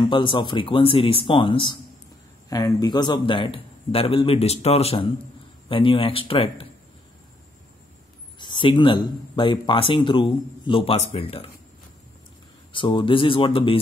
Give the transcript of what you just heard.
Samples of frequency response, and because of that there will be distortion when you extract signal by passing through low pass filter. So this is what the basic.